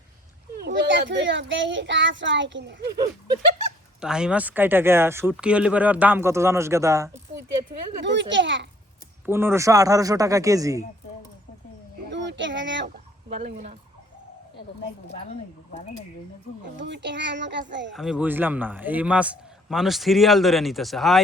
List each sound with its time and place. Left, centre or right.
0.5 s a child's voice: right
4.0 s speech: centre
8.0 s a child's voice: right
9.2 s speech: centre
12.1 s a sound: right
13.3 s turkey: right
16.7 s a child's voice: right
17.9 s a man's voice: centre